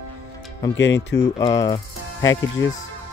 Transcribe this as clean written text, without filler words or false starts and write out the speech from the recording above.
I'm getting two packages.